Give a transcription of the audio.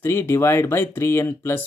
3 divide by 3n plus.